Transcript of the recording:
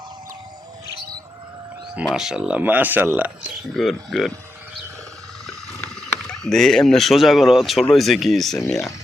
মাশাল্লাহ মাশাল্লাহ, good good. দেহি এমনি সোজা করো, ছোট হয়েছে কি হয়েছে মিয়া।